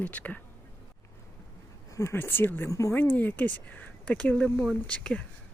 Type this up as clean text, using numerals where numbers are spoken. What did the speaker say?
А ці лимонні якісь такі лимончики.